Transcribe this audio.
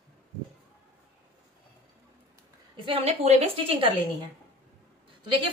इसमें हमने पूरे में स्टिचिंग कर लेनी है। तो देखिए।